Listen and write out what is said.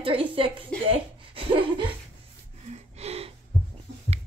360.